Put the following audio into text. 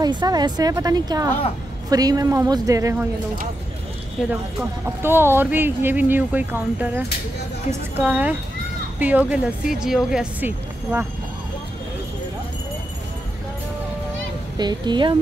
भाई साहब ऐसे है, पता नहीं क्या फ्री में मोमोज दे रहे हो ये लोग। ये देखो अब तो और भी, ये भी न्यू कोई काउंटर है, किसका है? पियोगे लस्सी जियोगे 80। वाह। पेटीएम।